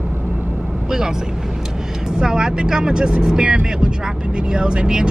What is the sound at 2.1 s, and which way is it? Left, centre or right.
Speech, centre.